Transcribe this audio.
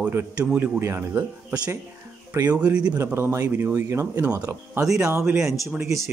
ഒരൊറ്റമൂലി കൂടിയാണിത്. പക്ഷേ പ്രയോഗരീതി ഫലപ്രദമായി വിനിയോഗിക്കണം എന്ന് മാത്രം. അതിരാവിലെ 5 മണിക്ക്.